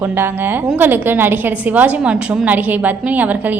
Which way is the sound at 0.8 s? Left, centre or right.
Right.